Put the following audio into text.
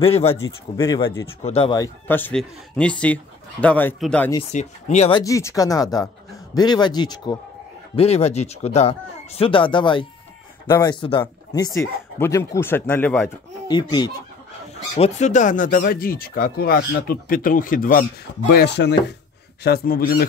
Бери водичку, давай, пошли, неси, давай туда неси. Не, водичка надо. Бери водичку, да. Сюда давай, давай сюда, неси. Будем кушать, наливать и пить. Вот сюда надо водичка, аккуратно, тут петрухи два бешеных. Сейчас мы будем их.